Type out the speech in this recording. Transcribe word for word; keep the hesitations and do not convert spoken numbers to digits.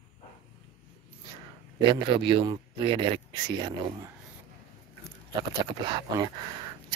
Dendrobium friedericksianum. Cakep-cakep lah pokoknya.